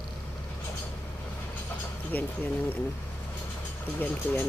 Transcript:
Lagyan ko yan ng ano. Lagyan ko yan.